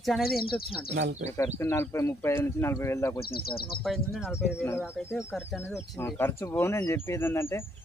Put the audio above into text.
అనేది ఎంత వచ్చినట్టు? ఖర్చు 40, 35 నుంచి 40 వేలు దాకా వచ్చింది సార్. 35 నుండి 45 వేల దాకా అయితే ఖర్చు అనేది వచ్చింది. ఖర్చు పోను అని చెప్పేది ఏంటంటే.